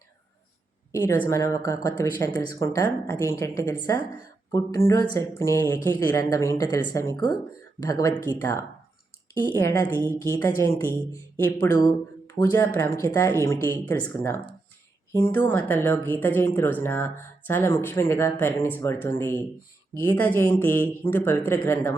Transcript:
ఈరోజు మనం ఒక కొత్త విషయాన్ని తెలుసుకుంటాం. అదేంటంటే తెలుసా, పుట్టినరోజు జరుపుకునే ఏకైక గ్రంథం ఏంటో తెలుసా మీకు? భగవద్గీత. ఈ ఏడాది గీతా జయంతి ఎప్పుడు, పూజా ప్రాముఖ్యత ఏమిటి తెలుసుకుందాం. హిందూ మతంలో గీతా జయంతి రోజున చాలా ముఖ్యమైనదిగా పరిగణించబడుతుంది. గీతా జయంతి హిందూ పవిత్ర గ్రంథం.